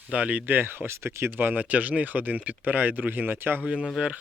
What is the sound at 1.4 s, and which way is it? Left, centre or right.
Speech, right.